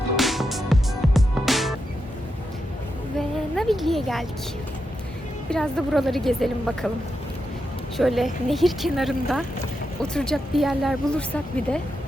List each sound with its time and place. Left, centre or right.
0.2 s music: centre
3.2 s a sound: centre
5.5 s a woman's voice: centre
7.9 s a woman's voice: centre